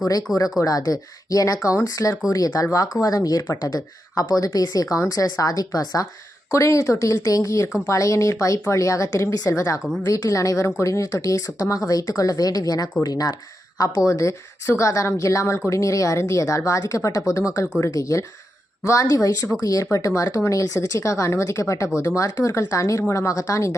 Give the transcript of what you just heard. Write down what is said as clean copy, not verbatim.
குறை கூறக்கூடாது என கவுன்சிலர் கூறியதால் வாக்குவாதம் ஏற்பட்டது. அப்போது பேசிய கவுன்சிலர் சாதிக் பாசா, குடிநீர் தொட்டியில் தேங்கியிருக்கும் பழைய நீர் பைப் வழியாக திரும்பி செல்வதாகவும் வீட்டில் அனைவரும் குடிநீர் தொட்டியை சுத்தமாக வைத்துக் கொள்ள வேண்டும் என கூறினார். அப்போது சுகாதாரம் இல்லாமல் குடிநீரை அருந்தியதால் பாதிக்கப்பட்ட பொதுமக்கள் கூறுகையில், வாந்தி வயிற்றுப்போக்கு ஏற்பட்டு மருத்துவமனையில் சிகிச்சைக்காக அனுமதிக்கப்பட்ட போது மருத்துவர்கள் தண்ணீர் மூலமாகத்தான் இந்த